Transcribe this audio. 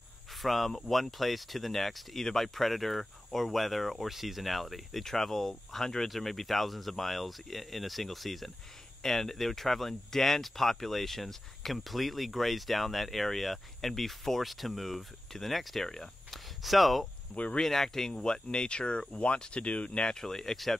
from one place to the next, either by predator or weather or seasonality. They travel hundreds or maybe thousands of miles in a single season. And they would travel in dense populations, completely graze down that area, and be forced to move to the next area. So we're reenacting what nature wants to do naturally, except